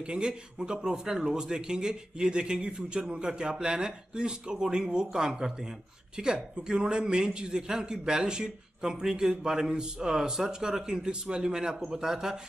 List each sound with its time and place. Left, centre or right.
0.0 s speech: centre